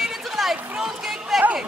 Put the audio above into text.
Tegelijk, front kick, back kick.